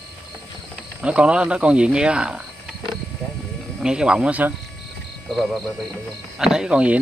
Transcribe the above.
Nó con đó, nó con gì nghe à? Ngay cái bọng đó Sơn. Anh thấy con gì?